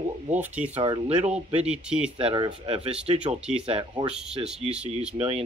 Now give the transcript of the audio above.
Wolf teeth are little bitty teeth that are vestigial teeth that horses used to use millions.